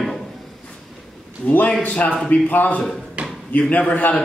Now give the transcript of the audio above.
Lengths have to be positive. You've never had a